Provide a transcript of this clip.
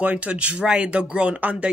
Going to dry the ground under